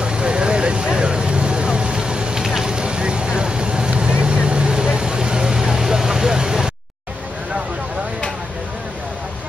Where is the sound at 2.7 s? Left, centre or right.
Right.